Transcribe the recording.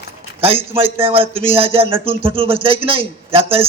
काहीच माहित नाही मला. तुम्ही ह्या ज्या नटून थटून बसलाय की नाही, याचा.